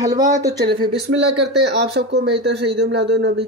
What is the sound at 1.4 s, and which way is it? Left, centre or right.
Speech, right.